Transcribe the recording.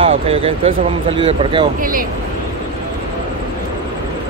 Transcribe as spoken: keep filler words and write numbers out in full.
Ah, ok, ok. Entonces vamos a salir del parqueo. ¿Qué le?